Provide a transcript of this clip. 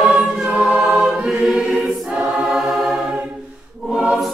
Angel did say, was.